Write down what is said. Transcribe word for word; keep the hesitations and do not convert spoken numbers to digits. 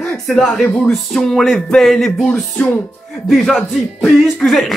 C'est la révolution, l'éveil, l'évolution. Déjà dix piges que j'ai.